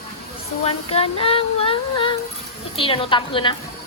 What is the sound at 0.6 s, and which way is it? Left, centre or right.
Music, centre.